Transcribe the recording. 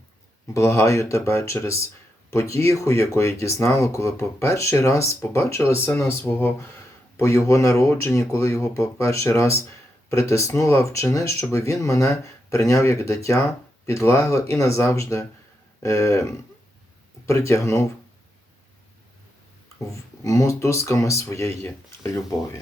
Благаю тебе через потіху, якої дізнала, коли по перший раз побачила сина свого по його народженні, коли його по перший раз притиснула, вчини, щоби він мене прийняв як дитя, підлегле і назавжди притягнув мотузками своєї любові.